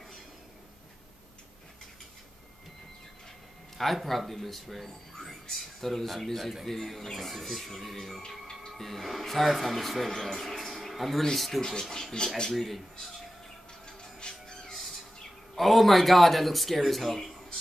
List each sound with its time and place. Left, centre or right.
3.7 s speech: centre
10.2 s a sound: centre
11.3 s speech: centre
11.6 s speech: centre
12.5 s speech: centre
13.8 s music: left
15.5 s speech: centre